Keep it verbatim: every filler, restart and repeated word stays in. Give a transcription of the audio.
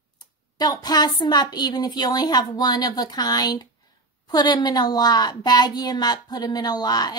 Don't pass them up even if you only have one of a kind. Put them in a lot. Baggie them up, put them in a lot.